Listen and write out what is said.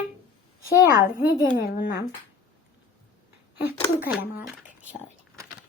Şey aldık. Ne denir buna? Kuru kalem aldık. Şöyle.